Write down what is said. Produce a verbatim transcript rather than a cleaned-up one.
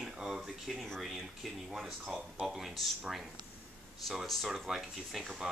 Of the kidney meridian, kidney one is called bubbling spring. So it's sort of like if you think about